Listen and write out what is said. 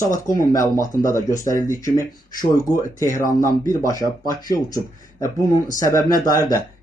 Savat.com-un məlumatında da göstərildiyi kimi Şoyqu Tehrandan birbaşa Bakıya uçub. Bunun səbəbinə dair də